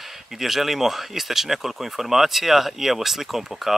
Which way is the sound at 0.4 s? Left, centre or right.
Centre.